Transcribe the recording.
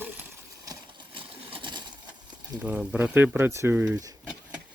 Да, брати працюють.